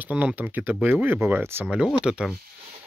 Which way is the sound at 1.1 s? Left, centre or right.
Right.